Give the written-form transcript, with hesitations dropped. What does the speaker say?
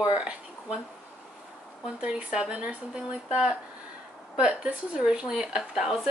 I think 137 or something like that. But this was originally 1,000.